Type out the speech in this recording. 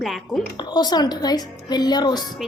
ബ്ലാക്കും. റോസാണ് കേട്ടോ ഗൈസ്, വലിയ റോസ്.